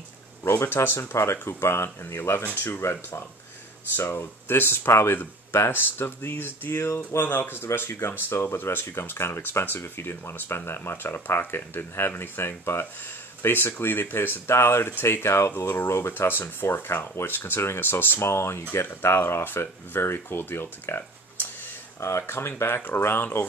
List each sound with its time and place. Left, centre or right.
0.4 s speech: left
2.8 s speech: left
3.9 s speech: left